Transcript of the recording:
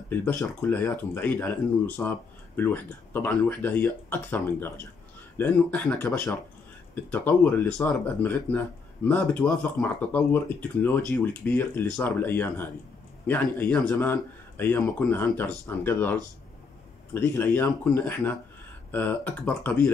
البشر كلياتهم بعيد على أنه يصاب بالوحدة. طبعا الوحدة هي أكثر من درجة، لأنه إحنا كبشر التطور اللي صار بأدمغتنا ما بتوافق مع التطور التكنولوجي والكبير اللي صار بالأيام هذه. يعني أيام زمان، أيام ما كنا hunters and gatherers، هذيك الأيام كنا إحنا أكبر قبيلة.